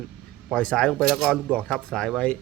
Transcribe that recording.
ปล่อยสายลงไปแล้วก็เอาลูกดอกทับสายไว้